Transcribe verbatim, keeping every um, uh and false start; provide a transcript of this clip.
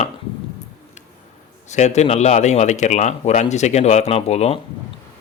சேர்த்து நல்லா அதையும் வதக்கிடலாம். ஒரு அஞ்சு செகண்ட் வதக்கினா போதும்.